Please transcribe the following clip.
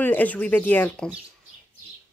الأجوبة ديالكم.